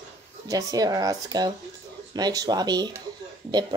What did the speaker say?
Jesse Orosco, Mike Schwabe, Bip.